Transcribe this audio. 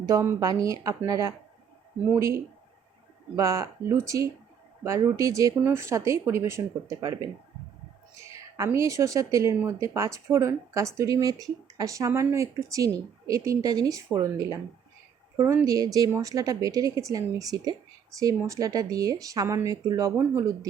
দম বানিয়ে আপনারা মুড়ি বা লুচি বা রুটি যে কোনোর সাথেই পরিবেশন করতে পারবেন। আমি এই সরষের তেলের মধ্যে 5 ফোড়ন কাস্তুরি মেথি আর সামান্য একটু চিনি, এই তিনটা জিনিস ফোড়ন দিলাম। ফোড়ন দিয়ে যেই মশলাটা বেটে রেখেছিলাম মিক্সিতে, সেই মশলাটা দিয়ে সামান্য একটু লবণ হলুদ।